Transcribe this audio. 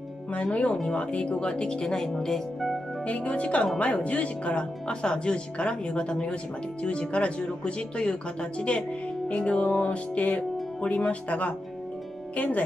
前のようには営業ができてないので、営業時間が前は10時から、朝10時から夕方の4時まで、10時から16時という形で営業しておりましたが、現在